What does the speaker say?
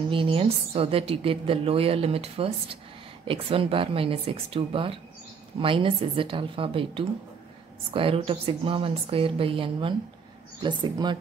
Convenience, so that you get the lower limit first, x1 bar minus x2 bar minus z alpha by 2 square root of sigma 1 square by n1 plus sigma.